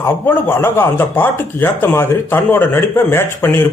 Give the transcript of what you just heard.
அவ்வளவு அழகா அந்த பாட்டுக்கு ஏத்த மாதிரி தன்னோட நடிப்பை மேட்ச் பண்ணியிருப்பார்.